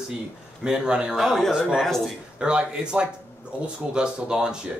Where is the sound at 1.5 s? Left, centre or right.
Centre.